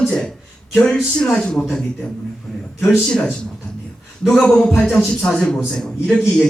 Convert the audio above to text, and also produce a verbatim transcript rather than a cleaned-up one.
번째, 결실하지 못하기 때문에 그래요. 결실하지 못한대요. 누가복음 팔 장 십사 절 보세요. 이렇게.